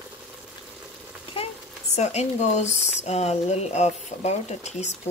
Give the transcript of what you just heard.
Okay, so in goes a little of about a teaspoon.